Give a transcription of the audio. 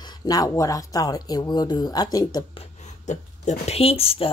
Not what I thought it will do. I think the pink stuff.